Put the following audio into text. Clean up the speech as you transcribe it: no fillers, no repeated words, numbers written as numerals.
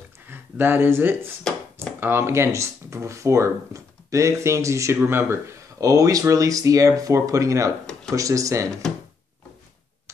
That is it. Again, just before, big things you should remember. Always release the air before putting it out. Push this in.